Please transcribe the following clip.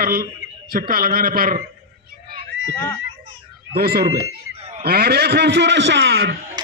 छक्का लगाने पर 200 रुपए। और ये खूबसूरत शॉट।